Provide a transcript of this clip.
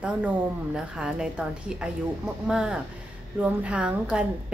ต้านมนะคะ ในตอนที่อายุมากๆ รวมทั้งการ